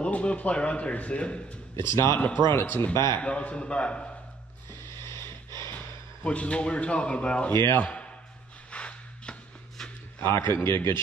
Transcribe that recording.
A little bit of play right there, you see it? It's not in the front, it's in the back. No, it's in the back. Which is what we were talking about. Yeah. I couldn't get a good